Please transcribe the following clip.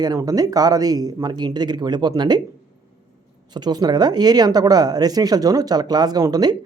ఉంటుంది. కార్ అది మనకి ఇంటి దగ్గరికి వెళ్ళిపోతుందండి. సో చూస్తున్నారు కదా, ఏరియా అంతా కూడా రెసిడెన్షియల్ జోన్, చాలా క్లాస్గా ఉంటుంది.